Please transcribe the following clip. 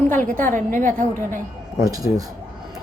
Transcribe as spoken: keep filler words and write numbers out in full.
কালকে তো আর এমনি ব্যথা উঠে নাই। আচ্ছা, ঠিক আছে।